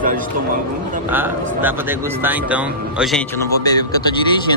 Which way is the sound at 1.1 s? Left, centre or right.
Centre.